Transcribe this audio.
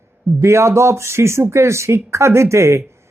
বেয়াদব শিশুকে শিক্ষা দিতে।